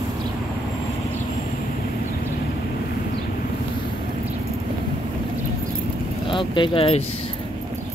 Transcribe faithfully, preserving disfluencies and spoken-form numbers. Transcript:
Oke guys.